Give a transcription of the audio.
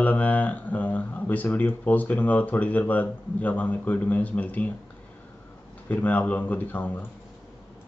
मैं अब इस वीडियो को पॉज करूँगा और थोड़ी देर बाद जब हमें कोई डोमेन्स मिलती हैं तो फिर मैं आप लोगों को दिखाऊंगा।